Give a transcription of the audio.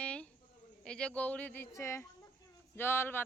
এই যে গৌরী দিচ্ছে জল।